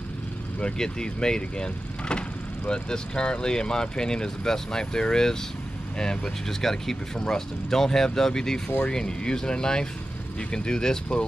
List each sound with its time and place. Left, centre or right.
0.7 s speech: left
6.6 s speech: centre